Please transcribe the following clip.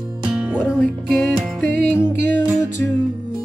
What a wicked thing you do.